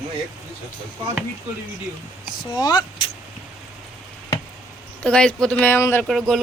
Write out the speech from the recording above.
5 minute করে video. তো guys, প্রথমে আমাদের করে গোল।